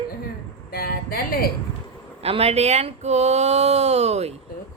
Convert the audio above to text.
দাদালে। আমার রেয়ান কই?